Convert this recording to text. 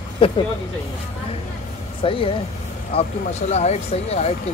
कितनी होनी चाहिए? सही है आपकी माशाल्लाह, हाइट सही है, हाइट के।